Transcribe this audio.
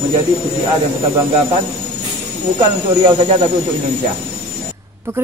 Menjadi PCR yang kita banggakan, bukan untuk Riau saja tapi untuk Indonesia.